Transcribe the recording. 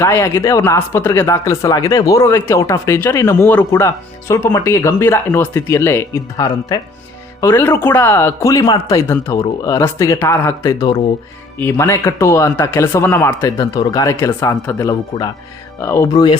ಗಾಯ ಆಗಿದೆ, ಅವ್ರನ್ನ ಆಸ್ಪತ್ರೆಗೆ ದಾಖಲಿಸಲಾಗಿದೆ. ಓರ್ವ ವ್ಯಕ್ತಿ out of danger, ಇನ್ನು ಮೂವರು ಕೂಡ ಸ್ವಲ್ಪ ಮಟ್ಟಿಗೆ ಗಂಭೀರ ಎನ್ನುವ ಸ್ಥಿತಿಯಲ್ಲೇ ಇದ್ದಾರಂತೆ. ಅವರೆಲ್ಲರೂ ಕೂಡ ಕೂಲಿ ಮಾಡ್ತಾ ಇದ್ದಂಥವ್ರು, ರಸ್ತೆಗೆ ಟಾರ್ ಹಾಕ್ತಾ ಇದ್ದವರು, ಈ ಮನೆ ಕಟ್ಟುವಂಥ ಕೆಲಸವನ್ನು ಮಾಡ್ತಾ ಇದ್ದಂಥವ್ರು, ಗಾರೆ ಕೆಲಸ ಅಂಥದ್ದೆಲ್ಲವೂ ಕೂಡ. ಒಬ್ಬರು.